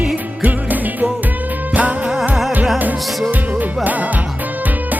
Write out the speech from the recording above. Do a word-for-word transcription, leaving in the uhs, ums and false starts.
그리고 파란 소바.